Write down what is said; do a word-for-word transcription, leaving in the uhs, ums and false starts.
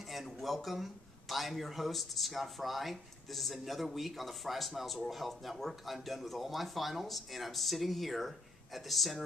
And welcome. I am your host, Scott Fry. This is another week on the Fry Smiles Oral Health Network. I'm done with all my finals, and I'm sitting here at the center.